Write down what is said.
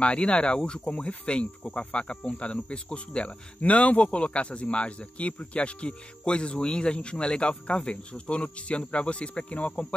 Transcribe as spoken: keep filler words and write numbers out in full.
Marina Araújo como refém, ficou com a faca apontada no pescoço dela. Não vou colocar essas imagens aqui, porque acho que coisas ruins a gente não é legal ficar vendo. Só estou noticiando para vocês, para quem não acompanha.